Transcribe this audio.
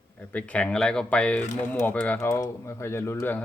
ไปแข่งอะไรก็ไปมั่วๆไปกับเขาไม่ค่อยจะรู้เรื่อง